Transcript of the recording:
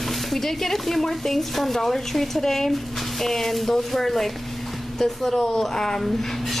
We did get a few more things from Dollar Tree today, and those were like this little